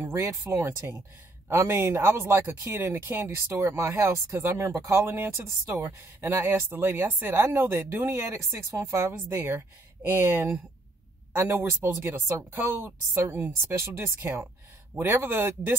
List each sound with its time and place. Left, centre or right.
0.0 s speech: right